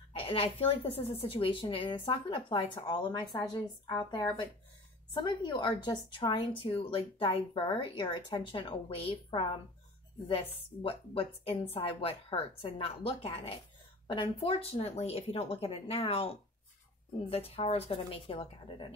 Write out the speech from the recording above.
And I feel like this is a situation, and it's not going to apply to all of my Saggies out there, but some of you are just trying to like divert your attention away from this, what's inside, what hurts, and not look at it. But unfortunately, if you don't look at it now, the Tower is going to make you look at it anyway.